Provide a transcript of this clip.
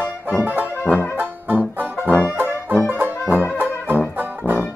(no speech)